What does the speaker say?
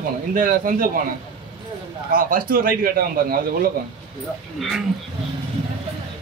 போனோம். இந்த சந்தில் போனேன். ஃபஸ்ட்டு ஒரு ரைட்டு கட்டாமல் பாருங்க, அதில் உள்ள போங்க.